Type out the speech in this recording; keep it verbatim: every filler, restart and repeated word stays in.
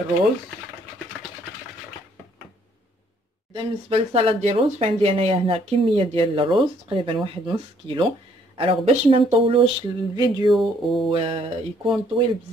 الروز. بالنسبة لل salade ديال الروز فعندي انايا هنا كمية ديال الروز تقريبا واحد نص كيلو. Alors باش ما نطولوش الفيديو ويكون طويل.